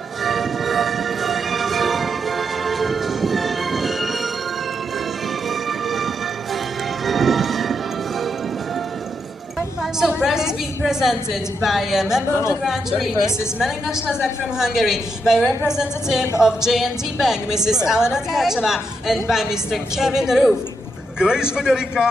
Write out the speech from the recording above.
So prize is being presented by a member of the Grand Jury, Mrs. Melinda Šlezak from Hungary, by representative of J&T Bank, Mrs. Alena Tkachova, and by Mr. Kevin Roof. Grace Federica.